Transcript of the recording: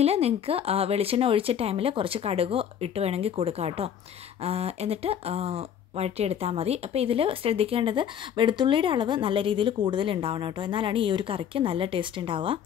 ഇതിൽ നിങ്ങൾക്ക് വെളിച്ചെണ്ണ ഒഴിച്ച ടൈമിൽ കുറച്ച് കടുകോ ഇട്ട് വേണമെങ്കിൽ കൊടുക്കാം കേട്ടോ. എന്നിട്ട് വഴറ്റിയെടുത്താൽ മതി. അപ്പോൾ ഇതിൽ ശ്രദ്ധിക്കേണ്ടത് വെളുത്തുള്ളിയുടെ അളവ് നല്ല രീതിയിൽ കൂടുതൽ ഉണ്ടാവണം കേട്ടോ. എന്നാലാണ് ഈ ഒരു കറിക്ക് നല്ല ടേസ്റ്റ് ഉണ്ടാവുക.